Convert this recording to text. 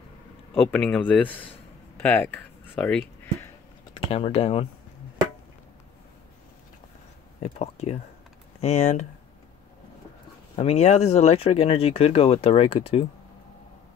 Opening of this pack. Sorry. Put the camera down. A Palkia. And I mean, yeah, this electric energy could go with the Raikou too.